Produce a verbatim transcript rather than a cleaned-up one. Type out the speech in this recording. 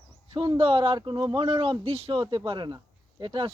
সুন্দর আর কোনো মনোরম দৃশ্য হতে পারে না। এটা।